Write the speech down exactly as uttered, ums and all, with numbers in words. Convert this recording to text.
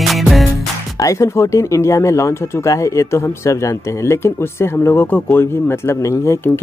IPhone fourteen India में launch हो चुका है, ये तो हम सब जानते हैं, लेकिन उससे हम लोगों को कोई भी मतलब नहीं है क्योंकि।